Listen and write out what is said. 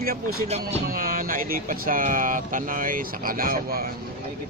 Po silang mga nailipat sa Tanay, sa Calauan.